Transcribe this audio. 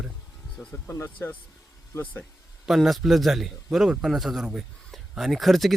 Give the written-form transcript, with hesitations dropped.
Sir, 50च्या plus आहे. 50 plus झाले, बरोबर? 50,000 रुपये. आणि खर्च किती?